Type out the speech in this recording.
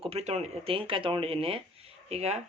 ಕೊಬ್ಬರಿ ತೊಗೊಂಡು, ತೆಂಗಿನಕಾಯಿ ತೊಗೊಂಡಿದ್ದೀನಿ. ಈಗ.